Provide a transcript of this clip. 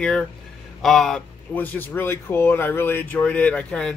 Here was just really cool, and I really enjoyed it. I kind of